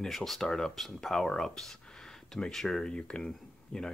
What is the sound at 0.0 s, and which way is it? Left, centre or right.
Speech, centre.